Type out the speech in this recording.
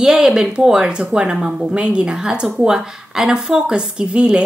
Yeye Ben Pol atakuwa na mambo mengi na hatakuwa ana focus kivile.